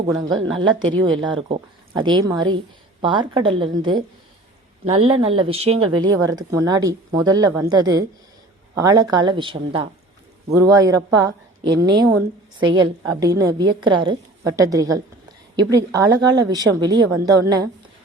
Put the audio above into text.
குணங்கள் நல்லா தெரியும் எல்லாருக்கும். அதே மாதிரி பாற்கடல்லேருந்து நல்ல நல்ல விஷயங்கள் வெளியே வர்றதுக்கு முன்னாடி முதல்ல வந்தது ஆழகால விஷயம்தான். குருவாயூரப்பா என்னே உன் செயல் அப்படின்னு வியக்கிறாரு பட்டதிரிகள். இப்படி ஆழகால விஷம் வெளியே வந்தோடனே